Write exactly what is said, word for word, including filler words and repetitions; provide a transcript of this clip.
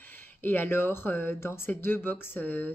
Et alors, euh, dans ces deux box, euh,